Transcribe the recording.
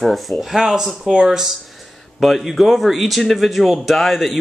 For a full house, of course. But you go over each individual die that you